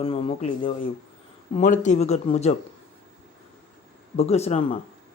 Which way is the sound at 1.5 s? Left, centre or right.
Left.